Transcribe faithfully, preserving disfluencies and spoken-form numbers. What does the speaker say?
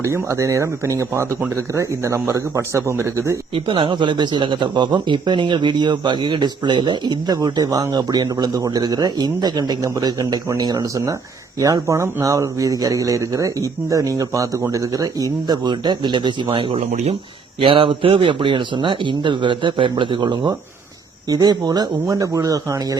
முடியும். அதே நேரம் இப்போ நீங்கள் பார்த்து கொண்டிருக்கிற இந்த நம்பருக்கு வாட்ஸ்அப்பும் இருக்குது. இப்போ நாங்கள் தொலைபேசி இலக்கத்தை பார்ப்போம். இப்போ நீங்கள் வீடியோ பார்க்க டிஸ்பிளேல இந்த வீட்டை வாங்க அப்படி என்று விழுந்து கொண்டிருக்கிற இந்த கண்டெக்ட் நம்பருக்கு கண்டெக்ட் பண்ணீங்கன்னு சொன்னால், யாழ்ப்பாணம் நாவலர் வீதிக்கு அருகில் இருக்கிற இந்த நீங்கள் பார்த்து கொண்டிருக்கிற இந்த வீட்டை விலை பேசி வாங்கிக் கொள்ள முடியும். யாராவது தேவை அப்படின்னு சொன்னால் இந்த விவரத்தை பயன்படுத்திக் கொள்ளுங்க. இதே போல உங்களோட வீடு காணிகளை.